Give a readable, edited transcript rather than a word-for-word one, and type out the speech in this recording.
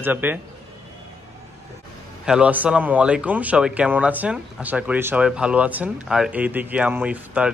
যাবে। হ্যালো, আসসালামু আলাইকুম, সবাই কেমন আছেন? আশা করি সবাই ভালো আছেন। আর এইদিকে আম্মু ইফতার।